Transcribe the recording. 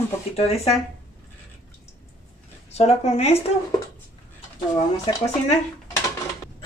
Un poquito de sal. Solo con esto lo vamos a cocinar.